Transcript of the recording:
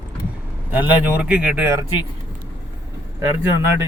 നല്ല ഞുറുക്കി കിട്ടും ഇറച്ചി നന്നായിട്ട്.